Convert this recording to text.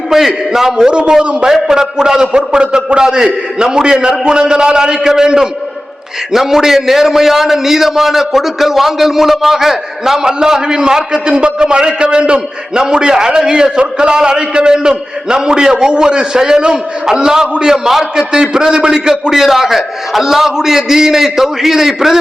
நாம் ஒருபோதும் பயப்படக்கூடாது, பொருட்படுத்தக்கூடாது. நம்முடைய நற்குணங்களால் அழைக்க வேண்டும். நம்முடைய நேர்மையான நீதமான கொடுக்கல் வாங்கல் மூலமாக நாம் அல்லாஹுவின் மார்க்கத்தின் பக்கம் அழைக்க வேண்டும். நம்முடைய அழகிய சொற்களால் அழைக்க வேண்டும். நம்முடைய ஒவ்வொரு செயலும் அல்லாஹுடைய மார்க்கத்தை பிரதிபலிக்கக்கூடியதாக, அல்லாஹுடைய தீனை தௌஹீதை.